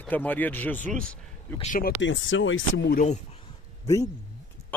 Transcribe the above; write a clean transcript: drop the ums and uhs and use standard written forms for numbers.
Maria de Jesus, e o que chama atenção é esse murão bem